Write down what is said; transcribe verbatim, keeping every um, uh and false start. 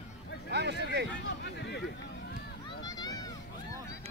Ajmo, Sergej!